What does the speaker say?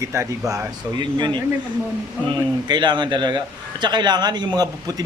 Kita, di ba? So yun yun eh. Ay, may pag-monitor. Kailangan talaga. At saka kailangan yung mga puti.